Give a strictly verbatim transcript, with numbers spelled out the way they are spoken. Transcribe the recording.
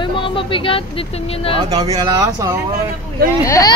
Yung mga mabigat, dito nyo na. Ah, dami alahas ah. Eh!